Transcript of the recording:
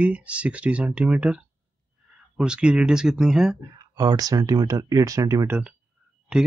60 centimetre और उसकी radius कितनी है 8 सेंटीमीटर, 8 सेंटीमीटर, ठीक है।